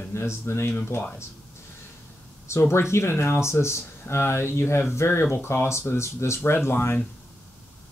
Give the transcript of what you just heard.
As the name implies. So a break-even analysis, you have variable costs, but this red line.